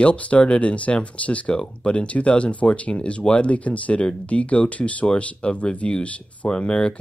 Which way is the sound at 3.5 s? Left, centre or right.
Left.